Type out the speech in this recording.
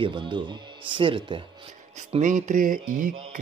ಬಂದು ಸೇರುತ್ತೆ. ಸ್ನೇಹಿತರೆ, ಈ